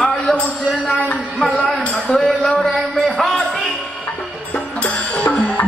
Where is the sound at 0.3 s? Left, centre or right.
Left.